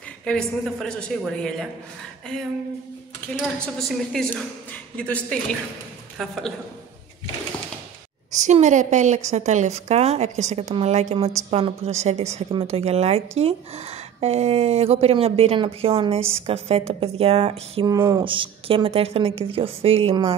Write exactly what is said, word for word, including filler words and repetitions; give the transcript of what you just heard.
Κάποια στιγμή θα φορέσω σίγουρα γυαλιά. Ε, και λέω αρχίσω να το συνηθίζω για το στυλ. Θα ήθελα. Σήμερα επέλεξα τα λευκά, έπιασα και τα μαλάκια μου έτσι πάνω που σας έδειξα και με το γυαλάκι. Ε, εγώ πήρα μια μπύρα, ένα πιό, Ανέστης καφέ, τα παιδιά χυμούς και μετά ήρθαν και δύο φίλοι μας.